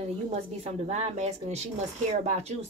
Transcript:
You must be some divine masculine. She must care about you.